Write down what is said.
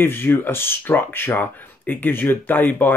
Gives you a structure. It gives you a day by